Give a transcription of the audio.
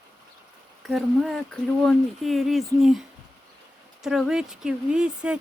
Кермек, льон і різні травички вісять.